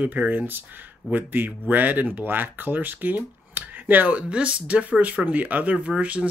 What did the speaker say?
Appearance with the red and black color scheme. Now, this differs from the other versions.